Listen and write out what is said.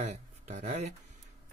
Вторая.